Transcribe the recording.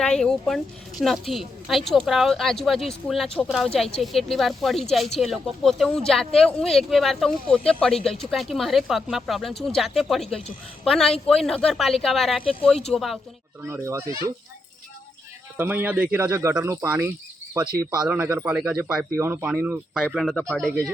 એવું પણ નથી. અહીં છોકરાઓ, આજુબાજુ સ્કૂલના છોકરાઓ જાય છે, કેટલી વાર પડી જાય છે એ લોકો પોતે. હું જાતે, હું એક બે વાર તો હું પોતે પડી ગઈ છું, કારણ કે મારે પગમાં પ્રોબ્લેમ છે, હું જાતે પડી ગઈ છું. પણ અહીં કોઈ નગરપાલિકાવાળા કે કોઈ જોવા આવતું નહીં. નો રહેવાસી છું. તમે અહીંયા દેખી રહ્યા છો ગટરનું પાણી, પછી પાદરા નગરપાલિકા જે પાઇપ, પીવાનું પાણીનું પાઇપલાઇન હતા, ફાટી ગઈ છે.